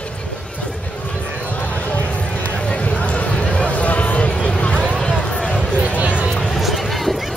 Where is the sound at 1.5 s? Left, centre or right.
Left.